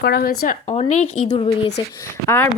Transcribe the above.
করা হয়েছে, আর অনেক ইঁদুর বেরিয়েছে। আর।